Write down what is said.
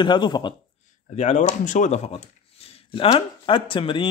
هذو فقط، هذه على ورق مسودة فقط. الآن التمرين.